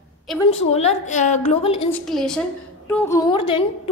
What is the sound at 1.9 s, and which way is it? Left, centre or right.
A woman's voice, centre.